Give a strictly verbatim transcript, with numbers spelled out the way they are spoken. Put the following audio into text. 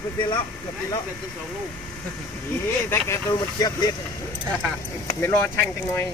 เปอร์เซ็นต์แล้วเกือบติดแล้ว เป็นสองลูก นี่แต่แกตัวมันเชือกติด ไม่รอช่างจังหน่อย.